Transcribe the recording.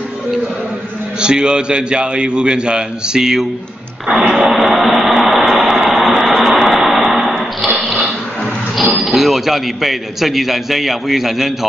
Cu2正加21负变成 Cu。这是我叫你背的，正极产生氧，负极产生铜。